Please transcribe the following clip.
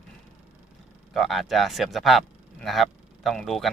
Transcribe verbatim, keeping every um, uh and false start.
ก็อาจจะเสื่อมสภาพนะครับ ต้องดูกัน